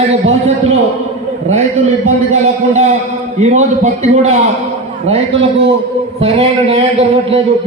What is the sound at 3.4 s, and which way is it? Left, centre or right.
A man's voice, right.